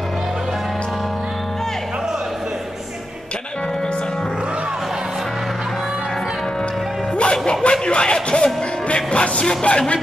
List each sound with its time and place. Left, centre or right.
7.2 s music: left
7.7 s a sound: left
8.8 s music: left